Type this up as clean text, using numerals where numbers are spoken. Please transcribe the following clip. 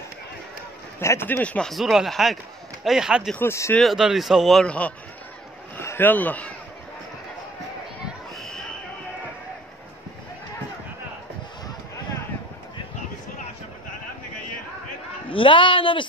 الحتة دي مش محظورة ولا حاجة، اي حد يخش يقدر يصورها. يلا. لا أنا مش.